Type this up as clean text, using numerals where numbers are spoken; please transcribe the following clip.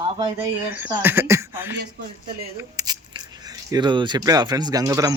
పాప అయితే ఏడుస్తాంది, పని చేసుకొని ఇస్తలేదు. ఈరోజు చెప్పిన ఫ్రెండ్స్, గంగాధరం.